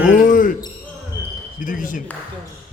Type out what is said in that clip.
오이. 미들 귀신.